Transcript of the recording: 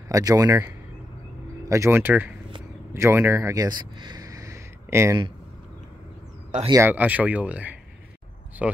A joiner, I guess. And yeah, I'll show you over there. So